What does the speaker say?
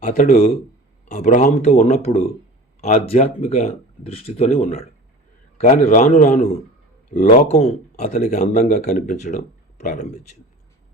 అతడు అబ్రహాముతో ఉన్నప్పుడు ఆధ్యాత్మిక దృష్టితోనే ఉన్నాడు. కానీ రాను రాను లోకం అతనికి అందంగా కనిపించడం ప్రారంభించింది.